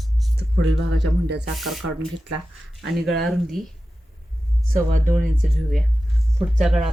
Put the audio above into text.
तर पुढील भागाच्या मुंड्याचा आकार काढून घेतला आणि गळा रुंदी 2.25 इंच घेऊया. पुढचा गळा.